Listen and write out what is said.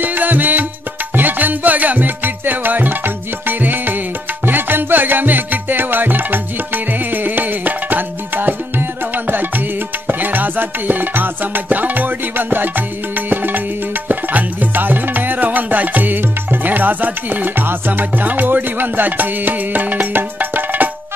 என் செண்பகமே கிட்டே வாடி கொஞ்சிக்கிறேன், என் செண்பகமே கிட்டே வாடி கொஞ்சிக்கிறேன். அந்தி தாயும் நேரம் வந்தாச்சு, என் ராசாத்தி ஆசமச்சான் ஓடி வந்தாச்சு. அந்தி சாயும் நேரம் வந்தாச்சு, என் ராசாத்தி ஆசமச்சான் ஓடி வந்தாச்சு.